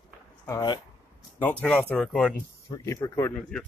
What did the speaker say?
All right. Don't turn off the recording. Keep recording with your.